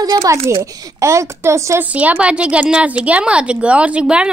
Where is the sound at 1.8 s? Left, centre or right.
Centre.